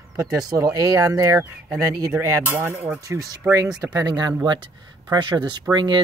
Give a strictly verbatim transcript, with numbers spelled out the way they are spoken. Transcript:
Put this little A on there, and then either add one or two springs depending on what pressure the spring is.